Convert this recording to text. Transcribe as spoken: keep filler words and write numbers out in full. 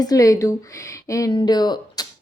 లేదు. అండ్.